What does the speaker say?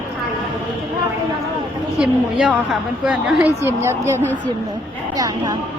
ชิมหมูยอค่ะเพื่อนๆก็ให้ชิมยัดเยียดให้ชิมเลยอย่างค่ะ